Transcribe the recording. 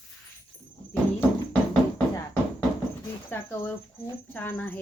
3 आणि 4. फ्रीजचा कवर खूप छान आहे.